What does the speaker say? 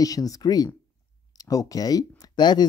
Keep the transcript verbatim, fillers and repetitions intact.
Screen. Okay, that is.